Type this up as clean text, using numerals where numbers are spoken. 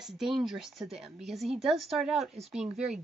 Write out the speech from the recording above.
dangerous to them, because he does start out as being very